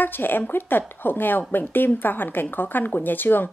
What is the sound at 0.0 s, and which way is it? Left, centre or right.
Speech, left.